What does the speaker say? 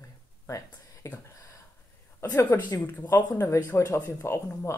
Naja, egal. Auf jeden Fall konnte ich die gut gebrauchen. Da werde ich heute auf jeden Fall auch nochmal